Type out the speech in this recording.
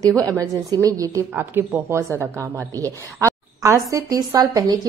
हो। इमरजेंसी में ये टिप आपके बहुत ज्यादा काम आती है। आज से 30 साल पहले की।